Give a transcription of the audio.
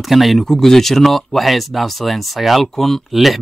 Kan aynu ku guda jirno waxay isdhaafsadeen 9,600.